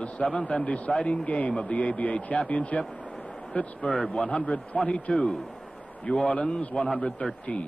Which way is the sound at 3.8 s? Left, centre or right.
Centre.